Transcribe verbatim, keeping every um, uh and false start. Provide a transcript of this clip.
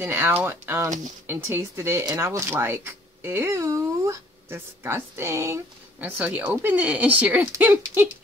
Out um, and tasted it, and I was like, ew, disgusting. And so he opened it and shared it with me.